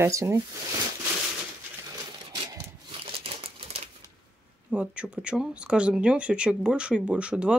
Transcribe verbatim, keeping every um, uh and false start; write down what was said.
Вот что почем. С каждым днем все чек больше и больше.